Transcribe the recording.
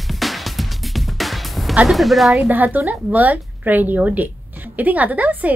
අද පෙබරවාරි 13 World Radio Day. ඉතින් අද දවසේ.